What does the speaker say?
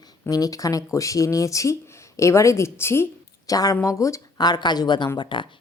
Minute খানেক কষিয়ে নিয়েছি। এবারে দিচ্ছি চার মগজ আর কাজু বাদাম বাটা।